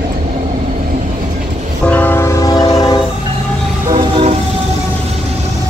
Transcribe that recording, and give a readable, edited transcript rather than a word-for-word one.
(no speech)